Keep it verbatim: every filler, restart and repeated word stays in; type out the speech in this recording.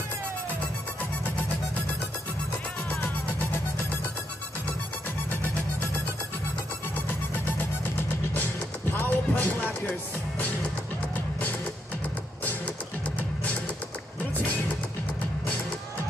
Power Purple Hackers. Routine.